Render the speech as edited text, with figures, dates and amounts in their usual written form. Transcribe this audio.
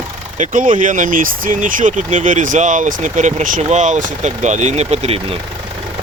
Екологія на місці, нічого тут не вирізалось, не перепрошивалось і так далі. І не потрібно.